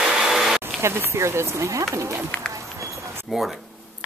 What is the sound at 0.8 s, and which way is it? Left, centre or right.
Speech, right.